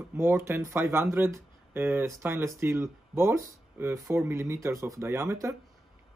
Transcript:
More than 500 stainless steel balls, 4 millimeters of diameter.